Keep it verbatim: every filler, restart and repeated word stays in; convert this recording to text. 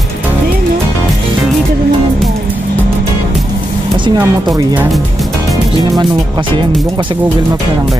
Ayan o. Sige ka na naman tayo. Kasi nga motor yan. Hindi naman walk kasi yan. Doon ka sa Google Map na lang kaya.